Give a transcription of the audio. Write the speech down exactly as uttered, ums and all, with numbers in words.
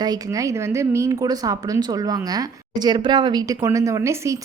ஆயிக்குங்க. இது வந்து மீன் கூட சாப்பிடுன்னு சொல்லுவாங்க. ஜெர்பராவை வீட்டுக்கு கொண்டு வந்த உடனே சீட்ஸ்.